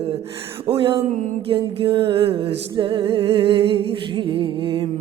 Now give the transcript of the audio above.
Uyan gel gözlerim.